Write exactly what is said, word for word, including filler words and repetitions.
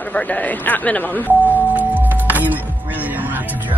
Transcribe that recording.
Out of our day, at minimum. Damn it, really didn't want to have to drive.